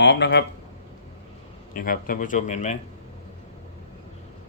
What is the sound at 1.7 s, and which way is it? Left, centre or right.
Speech, left.